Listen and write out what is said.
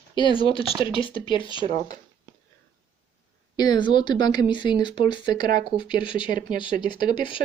1 zł 41 rok. 1 zł, bank emisyjny w Polsce, Kraków, 1 sierpnia 41.